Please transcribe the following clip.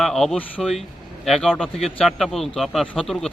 অবশ্যই 11টা থেকে 4টা পর্যন্ত আপনারা সতর্ক।